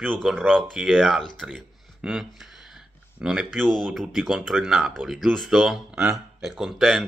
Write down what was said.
Più con Rocchi e altri. Non è più tutti contro il Napoli, giusto? Eh? È contento?